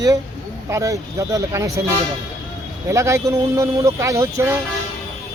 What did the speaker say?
তারা যাতে কানেকশন দিতে পারে। এলাকায় কোনো উন্নয়নমূলক কাজ হচ্ছে না।